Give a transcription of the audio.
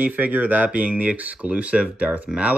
Figure, that being the exclusive Darth Malgus.